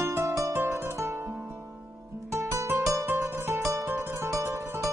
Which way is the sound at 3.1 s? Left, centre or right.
Right.